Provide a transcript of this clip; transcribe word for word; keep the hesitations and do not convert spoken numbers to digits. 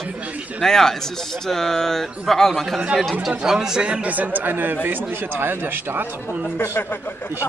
Naja, es ist äh, überall. Man kann hier die, die Bäume sehen, die sind ein wesentlicher Teil der Stadt und ich